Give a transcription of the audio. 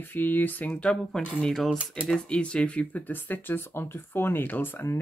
If you're using double pointed needles, it is easier if you put the stitches onto 4 needles and